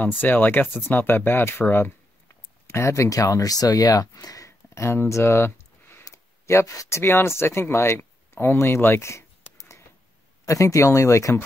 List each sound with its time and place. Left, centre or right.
0.2 s speech: left
2.7 s speech: left
4.5 s a sound: left
6.0 s speech: left